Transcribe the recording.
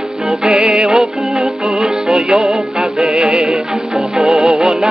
延べを吹くそよ風、頬を。